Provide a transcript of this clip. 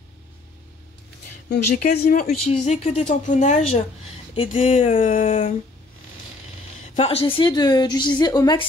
Donc j'ai quasiment utilisé que des tamponnages et des... Enfin, j'ai essayé d'utiliser au max.